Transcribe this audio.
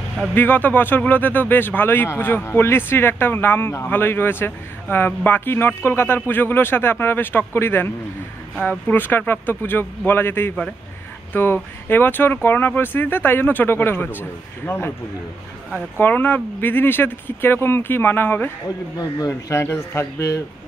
বিগত বছরগুলোতে তো বেশ ভালোই পুজো, পল্লীশ্রীর একটা নাম ভালোই রয়েছে। বাকি নর্থ কলকাতার পুজোগুলোর সাথে আপনারা বেশ টক্করই দেন, পুরস্কারপ্রাপ্ত পুজো বলা যেতেই পারে। তো এবছর করোনা পরিস্থিতিতে তাই জন্য ছোট করে হচ্ছে, নর্মাল পুজো। আর করোনা বিধিনিষেধ কীরকম কি মানা হবে? ওই স্যানিটাইজার থাকবে।